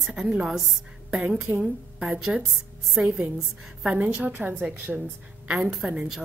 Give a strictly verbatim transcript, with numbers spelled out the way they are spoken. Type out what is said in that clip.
And loss, banking, budgets, savings, financial transactions, and financial.